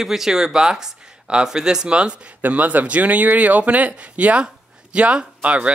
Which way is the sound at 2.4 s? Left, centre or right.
Right.